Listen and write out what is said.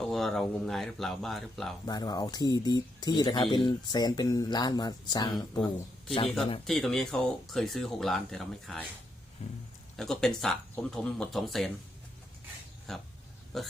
ว่าเรางมงายหรือเปล่าบ้าหรือเปล่า บาทว่าเอาที่ดีที่ราคาเป็นแสนเป็นล้านมาสร้างปู่ ที่นี้ก็ สร้างพญานาค ที่ตรงนี้เขาเคยซื้อ6 ล้านแต่เราไม่ขาย แล้วก็เป็นสระผมถมหมด200,000ครับ ก็